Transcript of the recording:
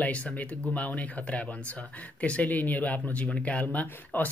समेत गुमाउने खतरा बन्छ। त्यसैले यिनीहरू आफ्नो जीवनकालमा।